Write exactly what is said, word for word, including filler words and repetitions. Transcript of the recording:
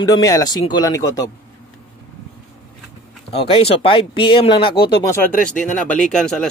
Dumi alas singko lang ni Kotob. Okay, so five P M lang na kutob mga swadres, di na nabalikan sa alas